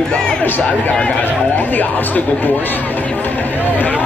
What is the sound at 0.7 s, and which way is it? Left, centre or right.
Speech, left.